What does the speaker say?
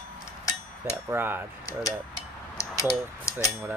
that rod, or that bolt thing, whatever.